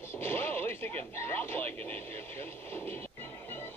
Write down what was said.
Well, at least he can drop like an Egyptian.